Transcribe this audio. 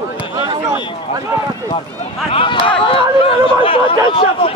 Hai, Aline, nu mai face așa!